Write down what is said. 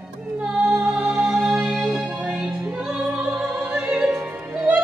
My white knight.